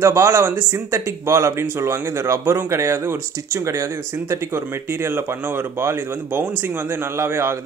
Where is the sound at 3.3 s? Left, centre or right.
Right.